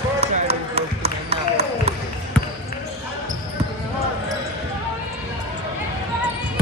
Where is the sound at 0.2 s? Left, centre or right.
Centre.